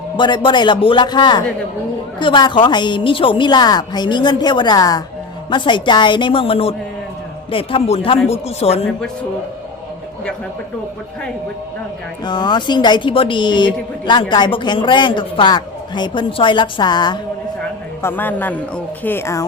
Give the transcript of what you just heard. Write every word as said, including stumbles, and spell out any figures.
บ่ได้บ่ได้ระบุราคา บ่ได้ระบุ คือว่าขอให้มีโชคมีลาภให้มีเงินเทวดา มาใส่ใจในเมืองมนุษย์ แม่นจ้ะ ได้ทำบุญทำบุญกุศล อยากให้เบิดสุขอยากให้เบิดโรคเบิดภัยเบิดร่างกาย อ๋อ สิ่งใดที่บ่ดี ร่างกายบ่แข็งแรงก็ฝากให้เพิ่นซอยรักษา อยู่ในสารให้ ประมาณนั้น โอเคเอา